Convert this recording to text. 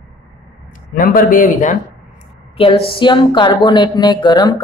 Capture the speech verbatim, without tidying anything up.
Number બે વિધાન, calcium કાર્બોનેટને ગરમ.